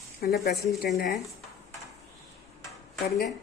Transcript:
நல்லா பிசைஞ்சிட்டேங்க. பாருங்க.